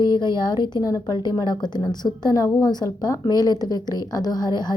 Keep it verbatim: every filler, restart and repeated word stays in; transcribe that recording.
ಈಗ ಯಾವ ರೀತಿ ನಾನು ಪಲ್ಟಿ ಮಾಡಾಕೋತೀನಿ, ನನ್ನ ಸುತ್ತ ನಾವು ಒಂದು ಸ್ವಲ್ಪ ಮೇಲೆ ಎತ್ತಬೇಕ್ರಿ. ಅದು ಹರಿ.